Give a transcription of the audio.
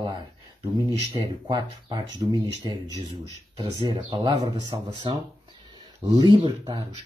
Do ministério, quatro partes do ministério de Jesus. Trazer a palavra da salvação, libertar os